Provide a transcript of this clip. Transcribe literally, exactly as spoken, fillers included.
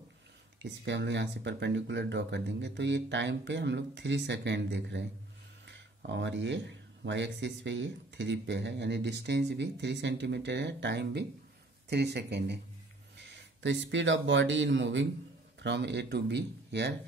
इस पे हम लोग यहाँ से परपेंडिकुलर ड्रॉ कर देंगे। तो ये टाइम पे हम लोग थ्री सेकेंड देख रहे हैं और ये वाई एक्सिस पे ये थ्री पे है, यानी डिस्टेंस भी थ्री सेंटीमीटर है, टाइम भी थ्री सेकेंड है। तो speed of body in moving from A to B here.